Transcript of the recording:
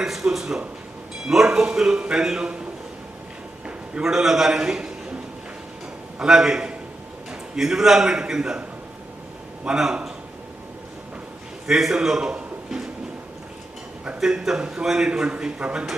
స్కూల్స్లో నోట్బుక్లు, పెన్లు ఇవ్వడంలో కానివ్వండి, అలాగే ఎన్విరాన్మెంట్ కింద మనం దేశంలో అత్యంత ముఖ్యమైనటువంటి ప్రపంచ.